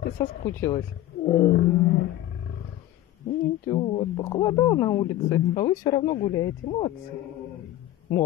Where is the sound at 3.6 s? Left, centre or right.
Centre.